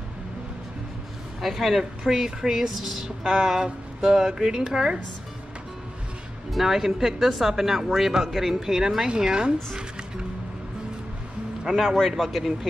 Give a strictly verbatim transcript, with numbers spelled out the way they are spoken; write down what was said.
I kind of pre-creased uh, the greeting cards. Now I can pick this up and not worry about getting paint on my hands. I'm not worried about getting paint.